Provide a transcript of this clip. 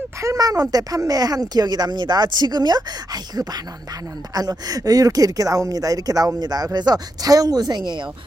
8만 원대 판매한 기억이 납니다. 지금요? 아이고 10,000원, 10,000원, 10,000원 이렇게 나옵니다. 이렇게 나옵니다. 그래서 자연군생이에요.